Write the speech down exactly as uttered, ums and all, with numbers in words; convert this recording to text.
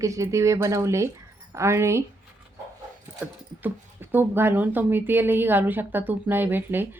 दिवे बनवले आणि तूप तूप घालून, तुम्ही तेलही घालू शकता, तूप नाही भेटले.